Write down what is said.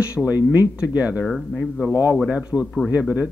Meet together. Maybe the law would absolutely prohibit it.